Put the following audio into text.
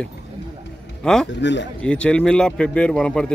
ఈ చెల్మిల్ల, పెబ్బేరు, వనపర్తి.